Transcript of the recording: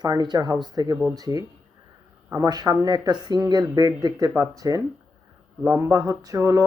Furniture house থেকে বলছি। আমার সামনে একটা সিঙ্গেল বেড দেখতে পাচ্ছেন। লম্বা হচ্ছে হলো।